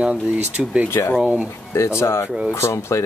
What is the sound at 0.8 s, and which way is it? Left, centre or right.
Speech, left.